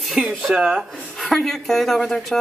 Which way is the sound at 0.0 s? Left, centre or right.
Centre.